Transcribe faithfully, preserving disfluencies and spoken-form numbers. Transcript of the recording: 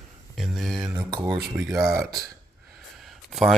And then, of course, we got five.